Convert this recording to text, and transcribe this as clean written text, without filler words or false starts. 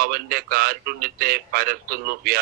അവന്റെ കാരുണ്യത്തെ പരത്തുന്നു.